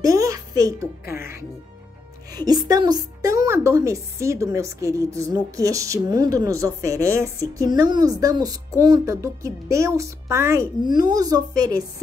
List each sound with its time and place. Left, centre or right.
0.0 s music: centre
1.1 s a woman's voice: centre